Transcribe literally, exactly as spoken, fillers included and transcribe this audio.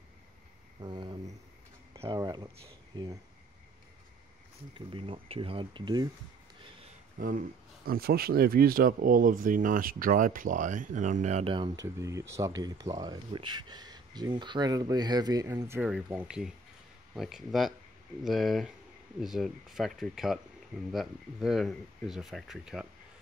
Um, power outlets here. It could be not too hard to do. Um, unfortunately, I've used up all of the nice dry ply, and I'm now down to the soggy ply, which is incredibly heavy and very wonky. Like that there is a factory cut, and that there is a factory cut.